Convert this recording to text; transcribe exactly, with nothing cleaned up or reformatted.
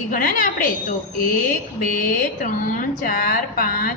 ગણ્યા ને આપણે? તો એક, બે, ત્રણ, ચાર, પાંચ.